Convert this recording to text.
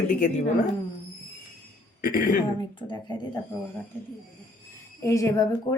দিকে দিব না? আমি একটু দেখাই দিই, তারপর ওর হাতে দিয়ে দেবো। এই যেভাবে করে।